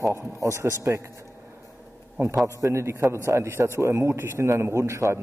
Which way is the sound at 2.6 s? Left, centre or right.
Right.